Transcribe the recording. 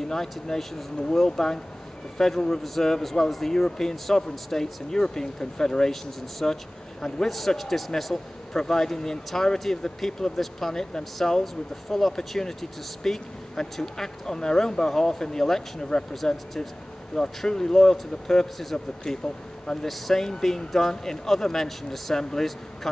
United Nations and the World Bank, the Federal Reserve, as well as the European sovereign states and European confederations and such, and with such dismissal, providing the entirety of the people of this planet themselves with the full opportunity to speak and to act on their own behalf in the election of representatives that are truly loyal to the purposes of the people, and this same being done in other mentioned assemblies,